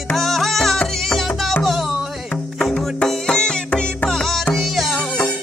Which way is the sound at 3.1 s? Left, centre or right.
Centre.